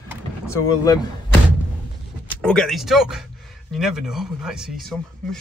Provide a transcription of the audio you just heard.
So we'll get these took. You never know, we might see some.